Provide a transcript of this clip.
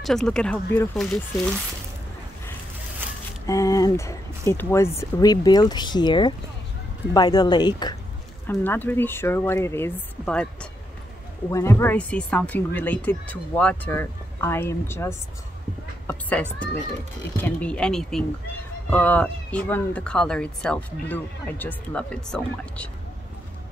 Just look at how beautiful this is. And it was rebuilt here by the lake. I'm not really sure what it is, but whenever I see something related to water, I am just obsessed with it. It can be anything, even the color itself, blue. I just love it so much.